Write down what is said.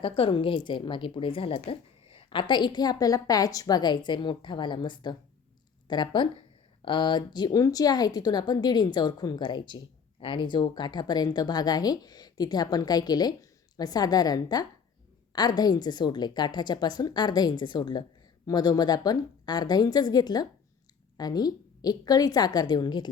करून घ्यायचं आहे, मागे पुढे झाला तर. आता इथे आपल्याला पॅच बघायचा आहे मोठावाला मस्त. तर आपण जी उंची आहे तिथून आपण 1.5 इंचावर खून करायची आणि जो काठापर्यंत भाग आहे तिथे आपण काय केलं आहे, साधारणतः अर्धा इंच सोडले, काठाच्यापासून अर्धा इंच सोडलं, मधोमध आपण अर्धा इंचच घेतलं आणि एक कळीचा आकार देऊन घेतला.